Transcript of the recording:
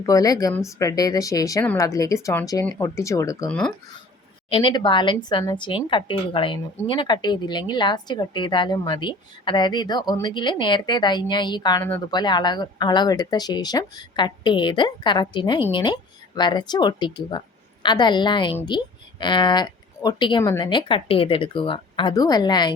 ഇതുപോലെ gum spread ചെയ്ത ശേഷം നമ്മൾ അതിലേക്ക് സ്റ്റോൺ ചെയിൻ ഒട്ടിച്ചു കൊടുക്കുന്നു. എന്നിട്ട് ബാലൻസ് വന്ന ചെയിൻ കട്ട് ചെയ്ത് കളയുന്നു. ഇങ്ങനെ കട്ട് ചെയ്തില്ലെങ്കിൽ ലാസ്റ്റ് കട്ട് ചെയ്താലും മതി. അതായത് ഇത് ഒന്നുകിൽ നേരത്തെ ഞാൻ ഈ കാണുന്നത് പോലെ അളവെടുത്ത ശേഷം കട്ട് ചെയ്ത് കറക്റ്റിന് ഇങ്ങനെ വരച്ച് ഒട്ടിക്കുക. അതല്ല എങ്കിൽ ഒട്ടിക്കുമ്പം തന്നെ കട്ട് ചെയ്തെടുക്കുക. അതുമല്ല.